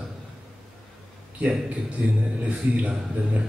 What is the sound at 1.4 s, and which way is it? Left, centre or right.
A man's voice, right.